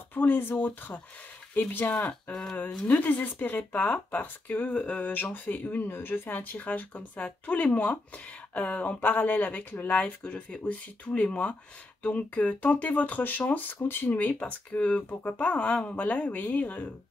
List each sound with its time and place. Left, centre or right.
0.1 s speech: left
5.1 s speech: left
14.4 s speech: left